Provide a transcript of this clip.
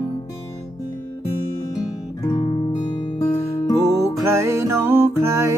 โอ้ใครหนอใคร